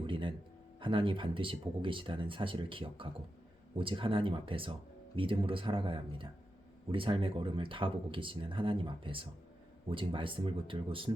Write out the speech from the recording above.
우리는 하나님 반드시 보고 계시다는 사실을 기억하고 오직 하나님 앞에서 믿음으로 살아가야 합니다. 우리 삶의 걸음을 다 보고 계시는 하나님 앞에서 오직 말씀을 붙들고.